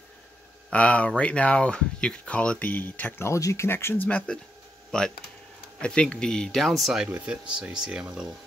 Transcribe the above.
Right now, you could call it the technology connections method, but I think the downside with it, so you see I'm a little